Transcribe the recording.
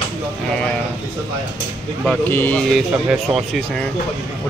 बाकी ये सब है, सॉसेस हैं। और।